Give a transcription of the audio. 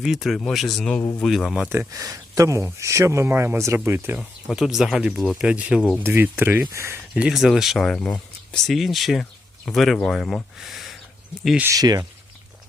Вітру і може знову виламати. Тому, що ми маємо зробити? Отут взагалі було 5 гілок, 2, 3, їх залишаємо. Всі інші вириваємо. І ще.